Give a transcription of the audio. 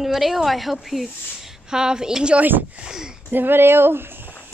The video. I hope you have enjoyed the video.